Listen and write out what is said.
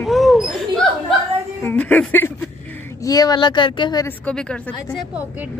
ये वाला करके फिर इसको भी कर सकते हैं। अच्छा, पॉकेट।